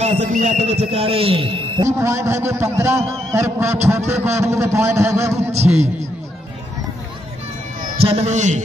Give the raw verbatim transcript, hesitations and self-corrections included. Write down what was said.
सकी हत्थ विचकारे। पॉइंट हैगे पंद्रह और छोटे कोटली दे पॉइंट हैगे जी छे। चल भी।